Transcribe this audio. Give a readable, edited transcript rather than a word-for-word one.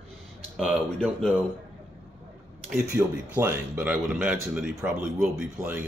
We don't know if he'll be playing, but I would imagine that he probably will be playing.